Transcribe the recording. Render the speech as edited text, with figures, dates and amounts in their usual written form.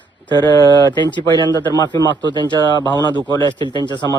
तर त्यांची पहिल्यांदा तर माफी मागतो, त्यांच्या भावना दुखावल्या असतील, त्यांच्या समाज.